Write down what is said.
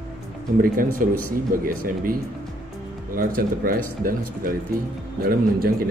Memberikan solusi bagi SMB, large enterprise, dan hospitality dalam menunjang.